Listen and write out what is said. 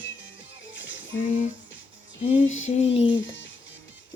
Синід.